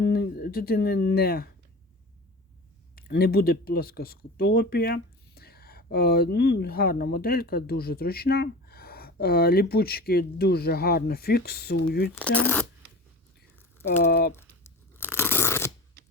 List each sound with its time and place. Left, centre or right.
0.0 s speech: left
2.9 s speech: left
12.1 s speech: centre
14.0 s speech: left
14.3 s tearing: centre